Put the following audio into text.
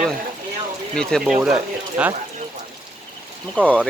มีเทอร์โบด้วย ฮะ มันก็